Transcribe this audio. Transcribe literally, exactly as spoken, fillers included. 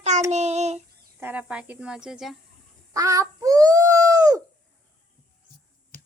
તાને. તારા પાકીટમાં જોજા. બાપુ.